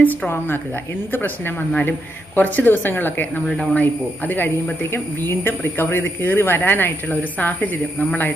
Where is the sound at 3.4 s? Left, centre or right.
Centre.